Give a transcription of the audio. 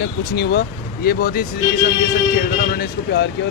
कुछ नहीं हुआ। ये बहुत ही अच्छी तरीके से उनके साथ खेल रहा था, उन्होंने इसको प्यार किया।